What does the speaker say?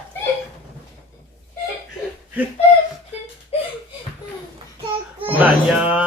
엄마 안녕.